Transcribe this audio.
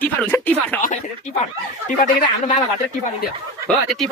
Tipper हुन्छ नि, tipper tipper देखि हाम्रो मामा घरतिर टिफर हुन्थ्यो हो। त्यो टिफर।